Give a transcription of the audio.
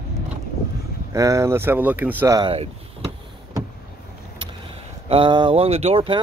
And let's have a look inside. Along the door panel,